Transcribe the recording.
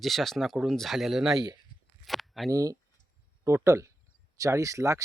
जे शासनाकडून झालेलं नाही आहे आणि टोटल 40 लाख.